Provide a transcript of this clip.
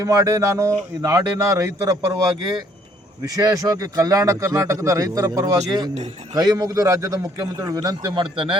ಮಾಡಿ ನಾನು ಈ ನಾಡಿನ ರೈತರ ಪರವಾಗಿ, ವಿಶೇಷವಾಗಿ ಕಲ್ಯಾಣ ಕರ್ನಾಟಕದ ರೈತರ ಪರವಾಗಿ ಕೈ ಮುಗಿದು ರಾಜ್ಯದ ಮುಖ್ಯಮಂತ್ರಿಗಳು ವಿನಂತಿ ಮಾಡ್ತೇನೆ.